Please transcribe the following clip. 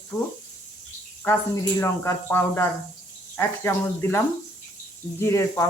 একটু কাশ্মীরি লঙ্কার পাউডার 1 চামচ দিলাম, জিরের।